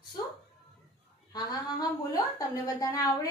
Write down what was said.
શું? હા હા હા હા, બોલો, તમને બધાને આવડે.